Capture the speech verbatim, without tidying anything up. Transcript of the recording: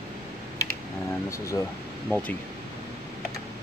And this is a multi.